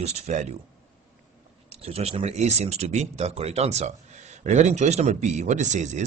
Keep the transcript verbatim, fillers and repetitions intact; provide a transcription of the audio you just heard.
Value. So choice number A seems to be the correct answer. Regarding choice number B, what it says is,